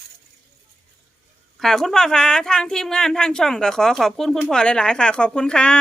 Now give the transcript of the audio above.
ค่ะ คุณพ่อคะทางทีมงานทางช่องก็ขอขอบคุณคุณพ่อหลาย ๆ ค่ะ ขอบคุณค่ะ